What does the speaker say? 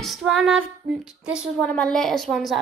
Next one, this was one of my latest ones that